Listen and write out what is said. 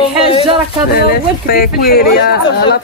الحاجة راه cadeau هو الكبير. ويلي.